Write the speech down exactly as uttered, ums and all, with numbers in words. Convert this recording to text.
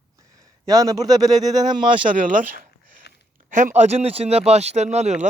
Yani burada belediyeden hem maaş alıyorlar, hem acının içinde bahşişlerini alıyorlar.